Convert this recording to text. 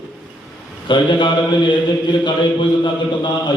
കഴിഞ്ഞ കാലങ്ങളിൽ ഏതെങ്കിലും കടയിൽ പോയി നിന്നാൽ കിട്ടുന്ന.